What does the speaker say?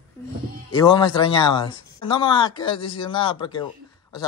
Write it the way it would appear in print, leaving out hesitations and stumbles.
Y vos me extrañabas. No me vas a querer decir nada porque, o sea,